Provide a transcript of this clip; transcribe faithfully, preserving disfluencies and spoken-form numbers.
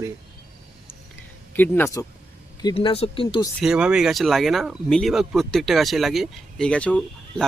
কীটনাশক কীটনাশক কিন্তু সেভাবে এই গাছে লাগে না। মিলিবাগ প্রত্যেকটা গাছে লাগে, এই গাছেও।